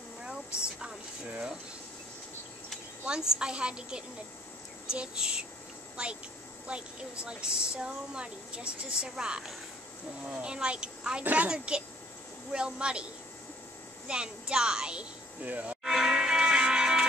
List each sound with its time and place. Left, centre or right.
0.2 s a sound: centre
3.1 s speech: centre
14.0 s speech: centre
15.4 s speech: right
15.8 s music: centre